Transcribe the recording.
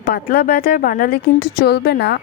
পাতলা ব্যাটার বানালে কিন্তু চলবে না।